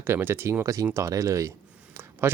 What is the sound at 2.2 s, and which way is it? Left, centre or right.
Speech, right.